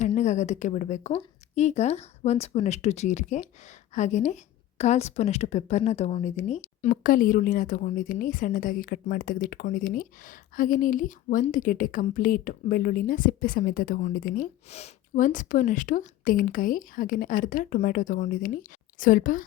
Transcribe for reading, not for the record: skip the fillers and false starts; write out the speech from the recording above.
ತಣ್ಣಗಾಗೋದಕ್ಕೆ ಬಿಡಬೇಕು. ಈಗ 1 ಸ್ಪೂನಷ್ಟು ಜೀರಿಗೆ, ಹಾಗೆಯೇ 1/4 ಸ್ಪೂನಷ್ಟು ಪೆಪ್ಪರ್ನ ತೊಗೊಂಡಿದ್ದೀನಿ. ಮುಕ್ಕಾಲು ಈರುಳ್ಳಿನ ತೊಗೊಂಡಿದ್ದೀನಿ, ಸಣ್ಣದಾಗಿ ಕಟ್ ಮಾಡಿ ತೆಗೆದಿಟ್ಕೊಂಡಿದ್ದೀನಿ. ಹಾಗೆಯೇ ಇಲ್ಲಿ ಒಂದು ಗೆಡ್ಡೆ ಕಂಪ್ಲೀಟ್ ಬೆಳ್ಳುಳ್ಳಿನ ಸಿಪ್ಪೆ ಸಮೇತ ತೊಗೊಂಡಿದ್ದೀನಿ. 1 ಸ್ಪೂನಷ್ಟು ತೆಂಗಿನಕಾಯಿ, ಹಾಗೆಯೇ ಅರ್ಧ ಟೊಮೆಟೊ ತೊಗೊಂಡಿದ್ದೀನಿ. ಸ್ವಲ್ಪ.